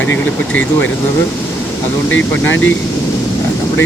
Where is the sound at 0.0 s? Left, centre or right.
Left.